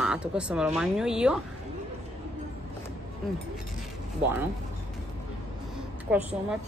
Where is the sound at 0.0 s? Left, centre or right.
Centre.